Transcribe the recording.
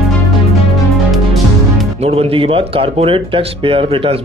नोटबंदी के बाद corporate tax payer returns.